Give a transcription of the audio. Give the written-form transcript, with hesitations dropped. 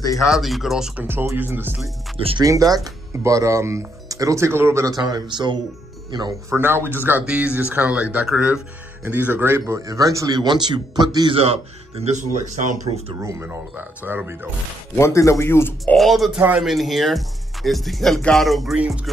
They have that you could also control using the Streamdeck, but it'll take a little bit of time. So, you know, for now we just got these, just kind of like decorative, and these are great, but eventually once you put these up, then this will like soundproof the room and all of that. So that'll be dope. One thing that we use all the time in here is the Elgato green screen.